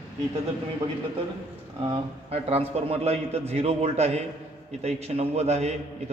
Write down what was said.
इथं जर तुम्ही बघितलं तर ह्या ट्रान्सफॉर्मरला इथं 0 वोल्ट आहे, इथं 190 आहे, इथं.